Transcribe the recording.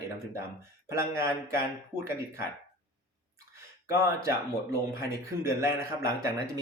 ดำจุดดำพลังงานการพูดกันติดขัด ก็จะหมดลงภายในครึ่งเดือนแรกนะครับ หลังจากนั้นจะมี